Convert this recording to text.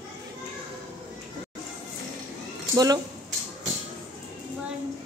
બોલો.